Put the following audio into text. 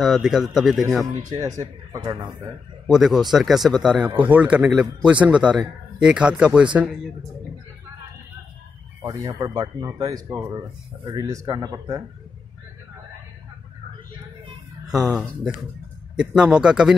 दिखा तभी देखें आप। नीचे ऐसे पकड़ना होता है। वो देखो सर कैसे बता रहे हैं आपको, होल्ड करने के लिए पोजीशन बता रहे हैं, एक हाथ का पोजीशन। और यहाँ पर बटन होता है, इसको रिलीज करना पड़ता है। हाँ देखो, इतना मौका कभी।